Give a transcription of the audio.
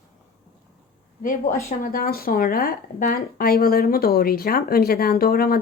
Ve bu aşamadan sonra ben ayvalarımı doğrayacağım. Önceden doğramadım.